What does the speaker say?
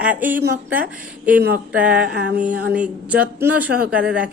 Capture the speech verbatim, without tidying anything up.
আর এই মগটা এই মগটা আমি অনেক যত্ন সহকারে রাখি।